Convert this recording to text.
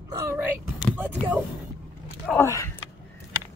All right, let's go. Oh.